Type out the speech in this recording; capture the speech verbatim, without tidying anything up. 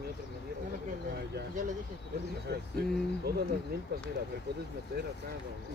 Metro medida. Ya le dije. Ya le dijiste. Mm. Todas las milpas, mira, te puedes meter acá.